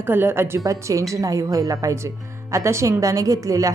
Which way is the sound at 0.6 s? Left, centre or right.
Right.